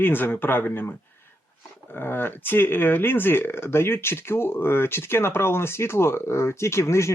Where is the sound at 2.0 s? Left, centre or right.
Left.